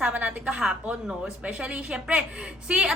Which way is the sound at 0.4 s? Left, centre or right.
Centre.